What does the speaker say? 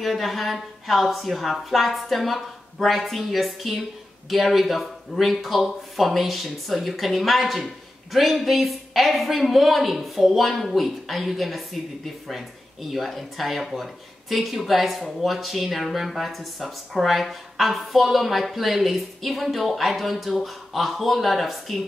The other hand, helps you have flat stomach, brighten your skin, get rid of wrinkle formation. So you can imagine, drink this every morning for 1 week and you're gonna see the difference in your entire body. Thank you guys for watching, and remember to subscribe and follow my playlist. Even though I don't do a whole lot of skin